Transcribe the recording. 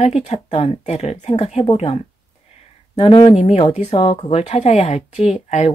활기찼던 때를 생각해보렴. 너는 이미 어디서 그걸 찾아야 할지 알고